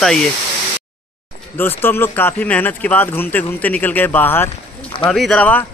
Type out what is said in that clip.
आइए दोस्तों, हम लोग काफ़ी मेहनत के बाद घूमते घूमते निकल गए बाहर। भाभी इधर आवा।